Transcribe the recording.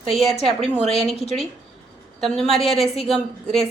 તૈયાર છે આપણી મોરૈયાની ખીચડી. તમને મારી આ રેસીપી.